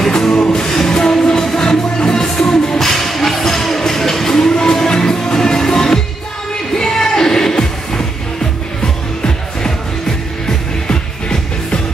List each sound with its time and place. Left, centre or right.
0.0 s music: centre
0.3 s music: left
0.6 s music: centre